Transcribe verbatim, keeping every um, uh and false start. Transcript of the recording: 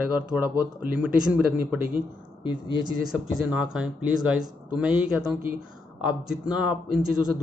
और थोड़ा बहुत लिमिटेशन भी रखनी पड़ेगी कि ये चीज़ें सब चीज़ें ना खाएं प्लीज़ गाइज़। तो मैं यही कहता हूँ कि आप जितना आप इन चीज़ों से।